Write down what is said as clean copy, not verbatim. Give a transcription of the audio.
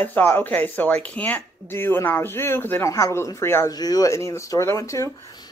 I thought, okay, so I can't do an au jus because they don't have a gluten-free au jus at any of the stores I went to.